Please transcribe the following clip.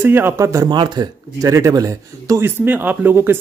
ये आपका धर्मार्थ है, चैरिटेबल है, तो इसमें आप लोगों के।